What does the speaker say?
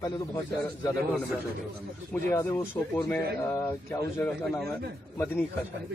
पहले तो बहुत ज़्यादा टूर्नामेंट होते। मुझे याद है वो सोपोर में क्या उस जगह का नाम है, मदनी का शायद।